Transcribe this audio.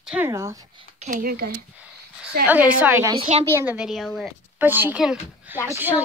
Turn it off. Okay, you're good. Okay, sorry guys. You can't be in the video. But she can. Yeah, she